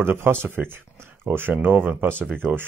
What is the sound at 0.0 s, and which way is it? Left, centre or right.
Speech, right.